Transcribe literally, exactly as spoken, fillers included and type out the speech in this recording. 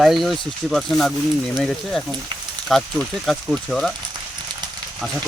প্রায় ওই sixty percent আগুন নেমে গেছে, এখন কাজ চলছে, কাজ করছে ওরা। আশা।